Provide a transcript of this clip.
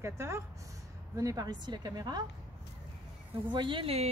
Venez par ici la caméra. Donc vous voyez les